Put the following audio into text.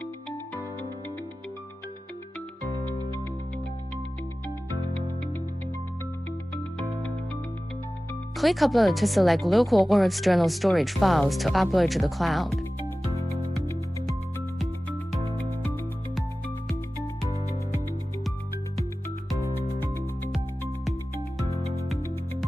Click Upload to select local or external storage files to upload to the cloud.